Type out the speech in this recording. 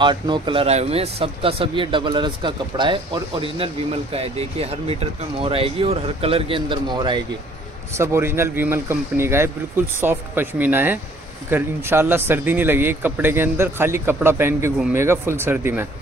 8-9 colour आए हुए हैं, सबका सब ये डबल अरज का कपड़ा है और ओरिजिनल विमल का है। देखिए हर मीटर पे मोहर आएगी और हर कलर के अंदर मोहर आएगी। सब ओरिजिनल विमल कंपनी का है, बिल्कुल सॉफ्ट पश्मीना है। इंशाल्लाह सर्दी नहीं लगेगी कपड़े के अंदर, खाली कपड़ा पहन के घूमेगा फुल सर्दी में।